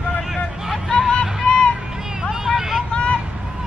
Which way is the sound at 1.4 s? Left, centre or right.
Left.